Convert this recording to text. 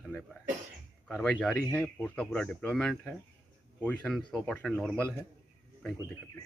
करने पाए। कार्रवाई जारी है, फोर्स का पूरा डिप्लॉयमेंट है, पोजीशन 100% नॉर्मल है, कहीं कोई दिक्कत नहीं।